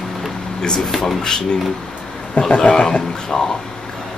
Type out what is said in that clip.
Is a functioning alarm clock.